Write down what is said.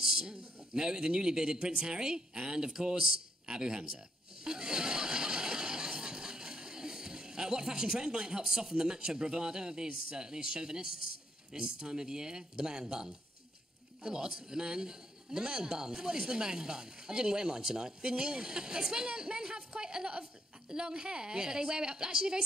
Yeah. No, the newly bearded Prince Harry, and, of course, Abu Hamza. What fashion trend might help soften the macho bravado of these chauvinists this time of year? The man bun. The what? The man? The man bun. What is the man bun? I didn't wear mine tonight. Didn't you? It's when men have quite a lot of long hair, but they wear it up. Actually, very